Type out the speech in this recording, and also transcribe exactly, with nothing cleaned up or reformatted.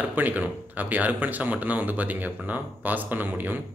அர்ப்பணிக்கணும். அப்படி அர்ப்பணித்தா மட்டும்தான் வந்து பார்த்திங்க அப்படின்னா பாஸ் பண்ண முடியும்.